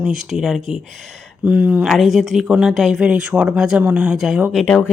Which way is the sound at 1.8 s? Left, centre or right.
Centre.